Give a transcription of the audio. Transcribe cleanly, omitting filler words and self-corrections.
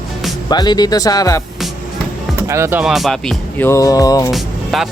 Bali dito sa harap, ano to mga papi, yung